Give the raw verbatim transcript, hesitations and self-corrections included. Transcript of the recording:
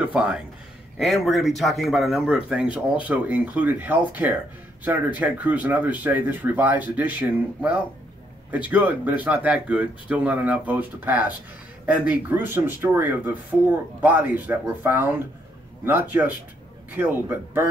And we're gonna be talking about a number of things, also included health care. Senator Ted Cruz and others say this revised edition, well, it's good, but it's not that good. Still not enough votes to pass. And the gruesome story of the four bodies that were found, not just killed, but burned.